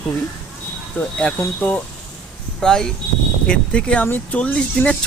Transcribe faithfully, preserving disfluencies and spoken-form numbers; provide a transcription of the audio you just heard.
খুবই। তো এখন তো প্রায় এর থেকে আমি চল্লিশ দিনের।